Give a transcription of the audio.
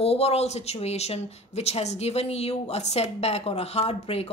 Overall situation which has given you a setback or a heartbreak.